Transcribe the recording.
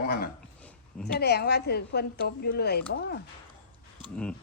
ของมันน่ะ แสดงว่าถือคนตบอยู่เลยบ่ อืม